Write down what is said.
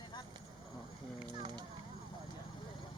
โอเค